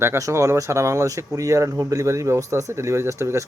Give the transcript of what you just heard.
ঢাকা সহ all over সারা বাংলাদেশে courier and home ডেলিভারির ব্যবস্থা আছে। ডেলিভারি চার্জটা বিকাশ।